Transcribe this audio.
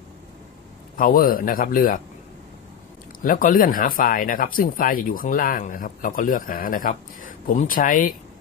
Power นะครับเลือก แล้วก็เลื่อนหาไฟล์นะครับ ซึ่งไฟล์จะอยู่ข้างล่างนะครับ เราก็เลือกหานะครับ ผมใช้